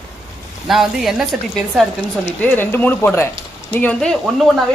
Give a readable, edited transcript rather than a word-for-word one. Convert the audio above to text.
நான் வந்து எண்ணெய் சட்டி பெருசாக இருக்குன்னு சொல்லிட்டு 2-3 போடுறேன். நீங்கள் வந்து ஒன்று ஒன்றாவே.